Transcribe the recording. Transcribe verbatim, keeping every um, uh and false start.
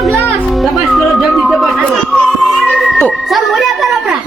તપાસ કરો, જલ્દી તપાસ કરો. સર, મોડ્યા પર આપણા.